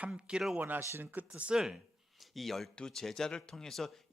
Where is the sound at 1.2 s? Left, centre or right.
Right.